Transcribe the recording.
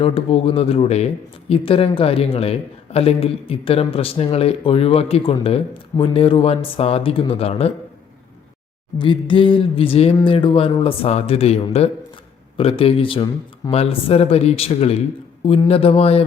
മുന്നോട്ട് പോകുന്നതിലൂടെ ഇത്തരം കാര്യങ്ങളെ അല്ലെങ്കിൽ ഇത്തരം പ്രശ്നങ്ങളെ ഒഴിവാക്കിക്കൊണ്ട് മുന്നേറുവാൻ സാധിക്കുന്നതാണ്. വിദ്യയിൽ വിജയം നേടുവാനുള്ള സാധ്യതയുണ്ട്. പ്രത്യേകിച്ചും മത്സര പരീക്ഷകളിൽ ഉന്നതമായ